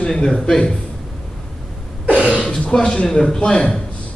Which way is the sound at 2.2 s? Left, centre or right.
Left.